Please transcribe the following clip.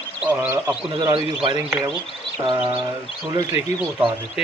आपको नज़र आ रही है वायरिंग जो है वो सोलर ट्रे की वो उतार देते हैं।